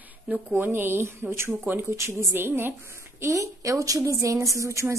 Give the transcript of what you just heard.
No cone aí, no último cone que eu utilizei, né? E eu utilizei nessas últimas